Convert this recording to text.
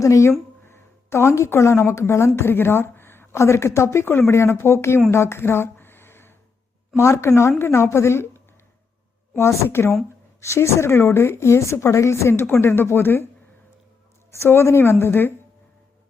சோதனையும் தாங்கிக் கொள்ள நமக்கு பலன் தருகிறார். அதற்கு தப்பிக்கொள்ளும்படியான போக்கையும் உண்டாக்குகிறார். மார்க் 4:40 வாசிக்கிறோம். சீஷர்களோடு இயேசு படகில் சென்று கொண்டிருந்த போது சோதனை வந்தது.